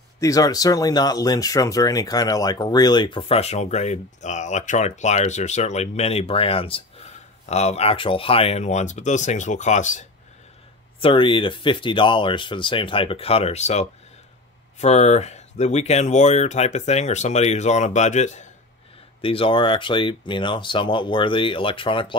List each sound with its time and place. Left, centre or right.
0.2 s speech: centre